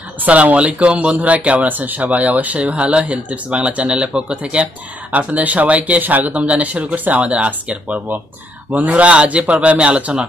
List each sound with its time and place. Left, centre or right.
0.2 s speech: right
1.7 s speech: right